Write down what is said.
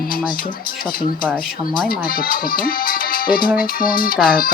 আর কি শপিং করার সময় মার্কেট থেকে। এ ধরনের ফোন কার।